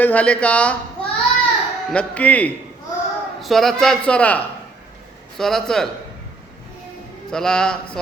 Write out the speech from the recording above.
झाले का? नक्की? स्वरा चल, स्वरा, स्वरा चल, चला.